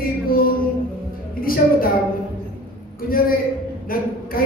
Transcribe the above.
Tipong, hindi siya madam. Kunyari, kahit